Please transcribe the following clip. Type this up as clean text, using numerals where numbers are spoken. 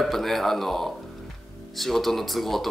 やっぱね、仕事の都合と。